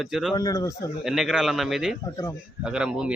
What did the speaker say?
వచ్చారు? 12 బస్తాలు. ఎన్ని ఎకరాలన్నా మీది? ఎకరం. ఎకరం భూమి.